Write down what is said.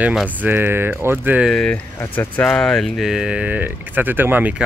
אז עוד הצצה קצת יותר מעמיקה.